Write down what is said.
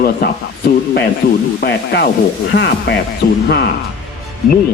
รศัพท์ 0808965805 มุ่ง